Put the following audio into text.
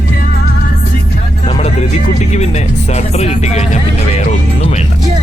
നമ്മുടെ ധൃതിക്കുട്ടിക്ക് പിന്നെ സ്വെറ്റർ കിട്ടിക്കഴിഞ്ഞാൽ പിന്നെ വേറെ ഒന്നും വേണ്ട.